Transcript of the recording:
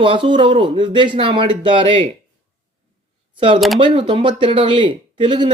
ವಾಸುರವರು ನಿರ್ದೇಶನ ಮಾಡಿದ್ದಾರೆ. 1992ರಲ್ಲಿ ತೆಲುಗಿನ.